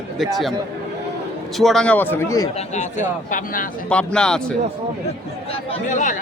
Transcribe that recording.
দেখছি আমরা। চুয়াডাঙ্গাও আছে নাকি? পাবনা আছে।